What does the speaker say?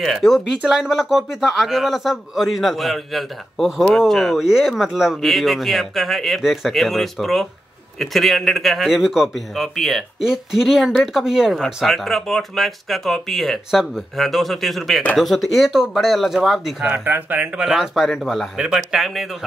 ये वो बीच लाइन वाला कॉपी था, आगे वाला सब ओरिजिनल था। ओरिजिनल था। ओहो, ये मतलब वीडियो में है। आपका है, देख सकते हैं दोस्तों। प्रो 300 का है। ये भी कॉपी है। कॉपी है। ये 300 का भी ईयरबड्स आता है। Ultra bot max का कॉपी है सब। हाँ, 230 रुपये का। 200। ये तो बड़े लाजवाब दिख रहा है। ट्रांसपेरेंट वाला। ट्रांसपेरेंट वाला है। मेरे पास टाइम नहीं।